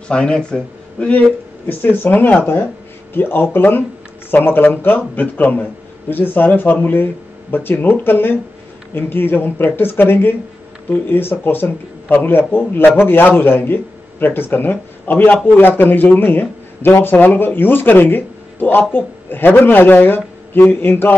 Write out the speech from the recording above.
Sine x है। तो ये इससे समझ में आता है कि अवकलन समाकलन का व्युत्क्रम है। तो ये सारे फार्मूले बच्चे नोट कर लें, इनकी जब हम प्रैक्टिस करेंगे तो ये सब क्वेश्चन फार्मूले आपको लगभग याद हो जाएंगे प्रैक्टिस करने में। अभी आपको याद करने की जरूरत नहीं है, जब आप सवालों का यूज करेंगे तो आपको हैबिट में आ जाएगा कि इनका।